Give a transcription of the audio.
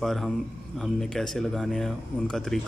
पर हमने कैसे लगाने हैं उनका तरीका।